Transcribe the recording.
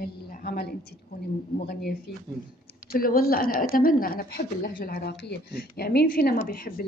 عمل أنت تكوني مغنية فيه. قلت له والله أنا أتمنى، أنا بحب اللهجة العراقية، يعني مين فينا ما بيحب.